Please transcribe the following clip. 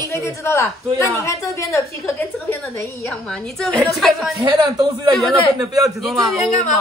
一个就知道了。对呀。那你看这边的皮壳跟这边的能一样吗？你这边都开窗，天然东西在颜老板，不要激动了。你这边干嘛？